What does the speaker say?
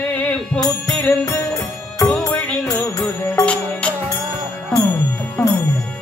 பூத்திருந்து பூவழி நோகுதடி.